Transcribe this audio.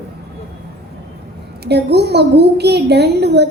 ડગુમગુ કે દંડવત.